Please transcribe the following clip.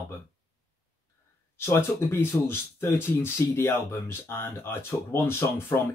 Album. So I took the Beatles' 13 CD albums and I took one song from